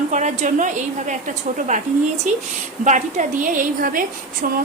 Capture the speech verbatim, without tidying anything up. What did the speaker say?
করার জন্য এইভাবে একটা ছোট বাটি নিয়েছি। বাটিটা দিয়ে এইভাবে সমস্ত।